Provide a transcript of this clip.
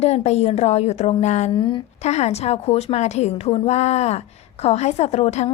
เดินไปยืนรออยู่ตรงนั้น ทหารชาวคูชมาถึงทูลว่า ขอให้ศัตรูทั้ง